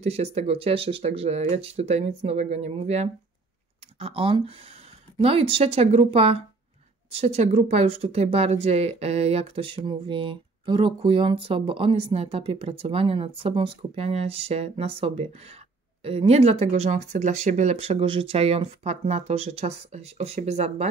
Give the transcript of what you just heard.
Ty się z tego cieszysz, także ja ci tutaj nic nowego nie mówię. A on. No i trzecia grupa już tutaj bardziej, jak to się mówi, rokująco, bo on jest na etapie pracowania nad sobą, skupiania się na sobie. Nie dlatego, że on chce dla siebie lepszego życia i on wpadł na to, że czas o siebie zadbać.